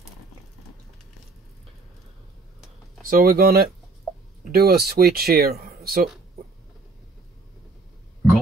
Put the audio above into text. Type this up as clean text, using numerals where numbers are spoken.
So we're gonna do a switch here. So.